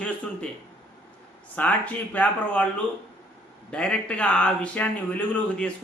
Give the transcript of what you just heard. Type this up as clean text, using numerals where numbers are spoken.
చేస్తుంటే సాక్షి పేపర్ వాళ్ళు డైరెక్ట్గా ఆ విషయాన్ని వెలుగులోకి తీసుకు.